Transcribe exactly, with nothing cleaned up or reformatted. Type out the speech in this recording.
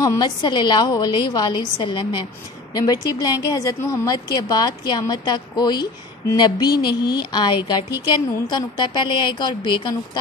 मोहम्मद सल्लल्लाहु अलैहि वसल्लम है। Number three blank है, हज़रत मोहम्मद के बाद क़यामत तक कोई नबी नहीं आएगा। ठीक है, नून का नुक्ता पहले आएगा और बे का नुक्ता।